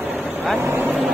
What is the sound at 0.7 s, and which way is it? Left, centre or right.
Vehicle, right.